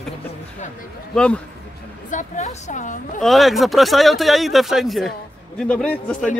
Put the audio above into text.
Mam. Zapraszam. O, jak zapraszają, to ja idę wszędzie. Dzień dobry, zostanie.